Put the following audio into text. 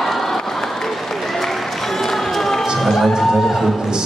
So I'd like to dedicate this.